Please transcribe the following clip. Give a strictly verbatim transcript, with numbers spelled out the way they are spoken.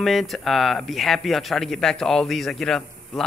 Uh, I'd be happy. I'll try to get back to all these. I get a lot.